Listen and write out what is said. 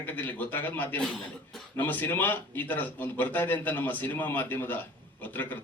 ಗೊತ್ತಾಗೋದು ಮಾಧ್ಯಮದಿಂದಲೇ. ನಮ್ಮ ಸಿನಿಮಾ ಈ ಥರ ಒಂದು ಬರ್ತಾ ಇದೆ ಅಂತ ನಮ್ಮ ಸಿನಿಮಾ ಮಾಧ್ಯಮದ ಪತ್ರಕರ್ತರು.